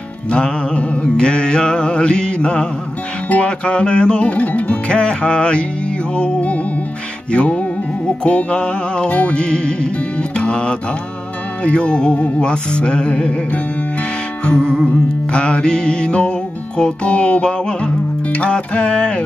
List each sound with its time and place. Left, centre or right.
0.3 s music: left
14.4 s music: centre